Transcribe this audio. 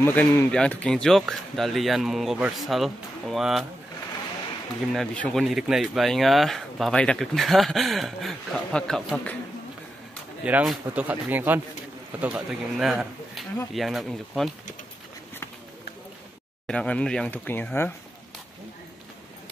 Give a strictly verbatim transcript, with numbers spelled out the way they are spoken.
Makan riang tuking jok dalian monggo bersal wa gimna bisongko nirikna bainga babai dakrikna kapak kapak irang foto kak tuking kon foto kak tuking na riang nam injukon irangan riang tuking ha.